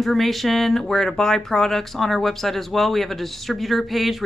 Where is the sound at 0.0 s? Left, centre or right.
Centre.